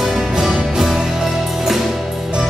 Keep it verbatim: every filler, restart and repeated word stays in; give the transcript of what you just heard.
(no speech)